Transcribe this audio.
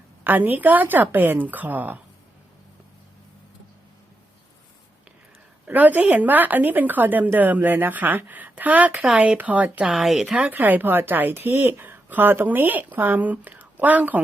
อันนี้ก็จะเป็นคอ เราจะเห็นว่าอันนี้เป็นคอเดิมๆเลยนะคะ ถ้าใครพอใจที่คอตรงนี้ความกว้างของ